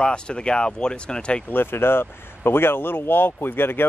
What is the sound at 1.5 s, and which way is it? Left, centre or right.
Speech, left.